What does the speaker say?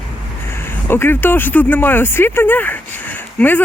Окрім того, що тут немає освітлення, ми